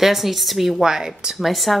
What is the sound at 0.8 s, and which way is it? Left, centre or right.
Speech, centre.